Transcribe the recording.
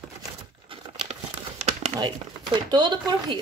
Aí, foi tudo por rio.